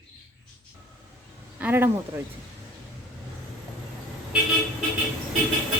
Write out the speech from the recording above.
ആരടാ മൂത്രം ഒഴിച്ചു?